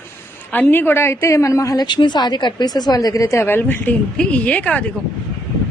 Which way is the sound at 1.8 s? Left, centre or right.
Left.